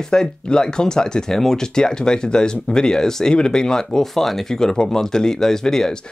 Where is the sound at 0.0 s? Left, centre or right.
Centre.